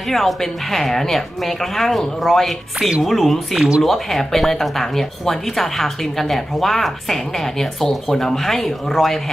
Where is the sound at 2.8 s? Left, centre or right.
Centre.